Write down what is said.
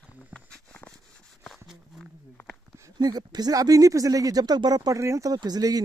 नहीं फिसल, अभी नहीं फिसलेगी, जब तक बर्फ पड़ रही है ना तब तक फिसलेगी।